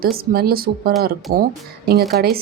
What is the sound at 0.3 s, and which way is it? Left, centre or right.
Speech, right.